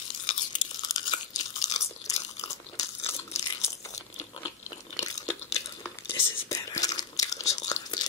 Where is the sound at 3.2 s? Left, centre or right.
Centre.